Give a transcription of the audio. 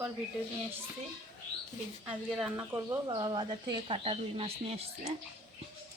পর ভিডিও নিয়ে এসেছি। আজকে রান্না করব। বাবা বাজার থেকে কাটা রুই মাছ নিয়ে এসেছে।